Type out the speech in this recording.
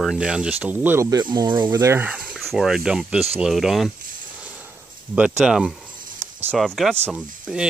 Burn down just a little bit more over there before I dump this load on. But so I've got some